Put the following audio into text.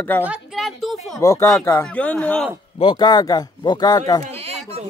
Gran tufo. Vos caca. Yo no. Vos caca. Vos caca.